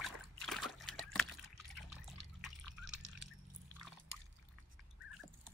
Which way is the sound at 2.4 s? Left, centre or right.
Centre.